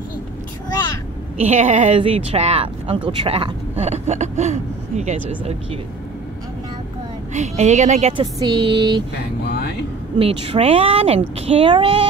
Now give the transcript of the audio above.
Trap. Yes, he Trap. Uncle Trap. You guys are so cute. And you're gonna get to see me, Tran and Karen.